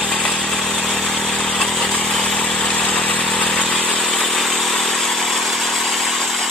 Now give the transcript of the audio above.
(no speech)